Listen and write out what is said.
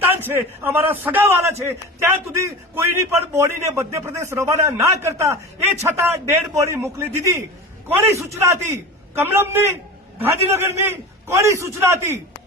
છે, અમારા સગાવાલા છે, ત્યાં સુધી કોઈની પણ બોડીને મધ્યપ્રદેશ રવાના ના કરતા. એ છતાં ડેડ બોડી મોકલી દીધી. કોની સૂચના હતી? કમલમની, ગાંધીનગરની? કોની સૂચના હતી?